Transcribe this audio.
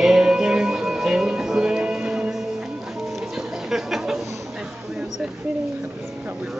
So pretty.